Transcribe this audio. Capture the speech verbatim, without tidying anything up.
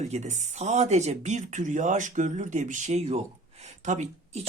Bölgede sadece bir tür yağış görülür diye bir şey yok. Tabii iç